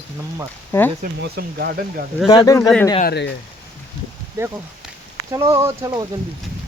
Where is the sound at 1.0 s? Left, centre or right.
Right.